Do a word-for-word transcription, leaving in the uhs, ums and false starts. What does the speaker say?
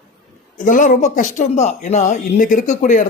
இதெல்லாம் ரொம்ப கஷ்டம்தான். ஏன்னா இன்னைக்கு இருக்கக்கூடிய.